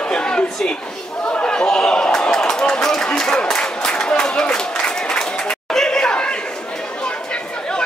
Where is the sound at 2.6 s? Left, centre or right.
Centre.